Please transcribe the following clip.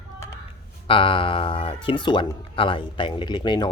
ชิ้นส่วนอะไรแต่งเล็กๆน้อยๆ